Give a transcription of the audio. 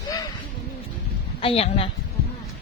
อะหยังนะ